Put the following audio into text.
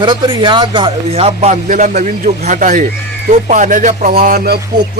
खरं तर ह्या बांधलेला नवीन जो घाट आहे तो पाण्याच्या प्रवाहानं पोकळ.